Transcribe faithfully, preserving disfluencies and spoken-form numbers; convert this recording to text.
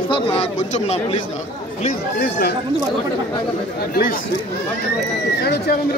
Sir నా కొంచెం నా ప్లీజ్ నా ప్లీజ్ ప్లీజ్ నా ప్లీజ్.